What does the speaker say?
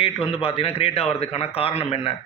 வந்து பார்த்தீங்கன்னா கிரியேட் ஆகிறதுக்கான காரணம் என்ன?